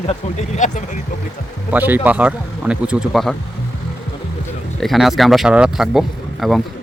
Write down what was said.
পাশেই পাহাড়, অনেক উঁচু উঁচু পাহাড়। এখানে আজকে আমরা সারা রাত থাকবো এবং